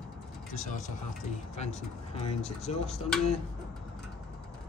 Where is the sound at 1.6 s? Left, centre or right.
Centre.